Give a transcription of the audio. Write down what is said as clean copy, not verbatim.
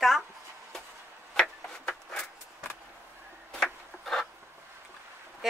E